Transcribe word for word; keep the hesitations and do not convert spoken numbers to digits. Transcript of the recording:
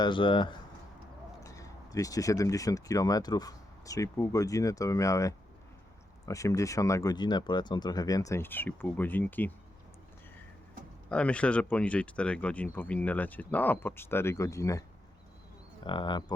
Że dwieście siedemdziesiąt kilometrów, trzy i pół godziny to by miały osiemdziesiąt na godzinę, polecą trochę więcej niż trzy i pół godzinki. Ale myślę, że poniżej czterech godzin powinny lecieć. No, po cztery godziny e, po.